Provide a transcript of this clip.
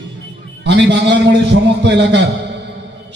আমি বাংলার মোড়ের সমস্ত এলাকার।